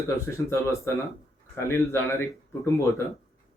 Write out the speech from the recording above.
Construction चालू असताना खालील जाणारे एक कुटुंब होतं.